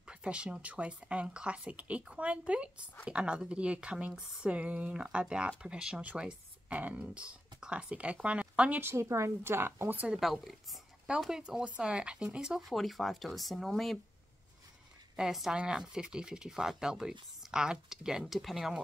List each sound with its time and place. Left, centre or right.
0.0 s speech: centre
8.8 s a woman's voice: right
10.0 s speech: centre
15.1 s speech: centre